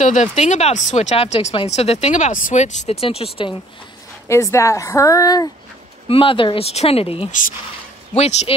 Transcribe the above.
So the thing about Switch, I have to explain. So the thing about Switch that's interesting is that her mother is Trinity, which